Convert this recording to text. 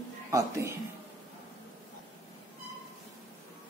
आते हैं।